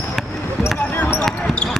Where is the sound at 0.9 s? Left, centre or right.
Left.